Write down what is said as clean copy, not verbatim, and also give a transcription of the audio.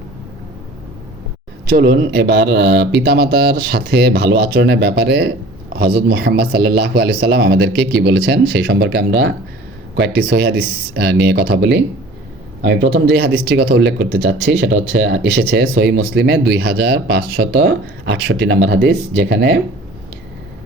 চলুন এবার পিতামাতার সাথে ভালো আচরণের ব্যাপারে হযরত মুহাম্মদ সাল্লাল্লাহু আলাইহি সাল্লাম আমাদেরকে কি বলেছেন সেই সম্পর্কে আমরা কয়েকটি সহিহ হাদিস নিয়ে কথা বলি। আমি প্রথম যে হাদিসটির কথা উল্লেখ করতে চাচ্ছি সেটা হচ্ছে এসেছে সহিহ মুসলিমে 2568 নম্বর হাদিস, যেখানে